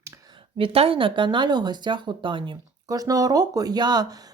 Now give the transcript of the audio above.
Вітаю на каналі "У гостях у Тані". Кожного року я